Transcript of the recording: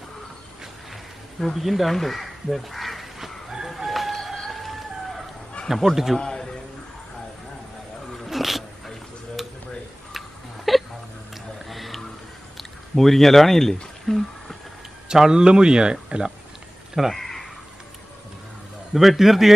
ഞാൻ പൊട്ടിച്ചു. മുരിങ്ങയില ആണെങ്കിലേ ചള്ള് മുരിങ്ങ ഇല കേടാ. ഇത് വെട്ടി നിർത്തി.